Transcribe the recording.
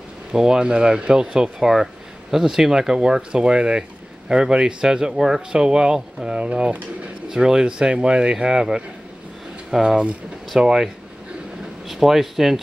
The one that I've built so far doesn't seem like it works the way everybody says it works so well. I don't know. It's really the same way they have it. So I spliced into